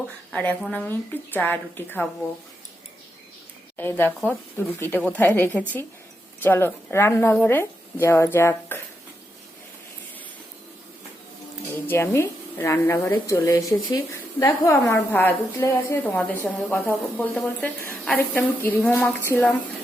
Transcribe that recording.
আর এখন আমি একটু চা রুটি খাবো। এই দেখো রুটিটা কোথায় রেখেছি, চলো রান্নাঘরে যাওয়া যাক। এই যে আমি রান্নাঘরে চলে এসেছি। দেখো আমার ভাত উতলে গেছে তোমাদের সঙ্গে কথা বলতে বলতে। আরেকটা আমি ক্রিমও মাখছিলাম।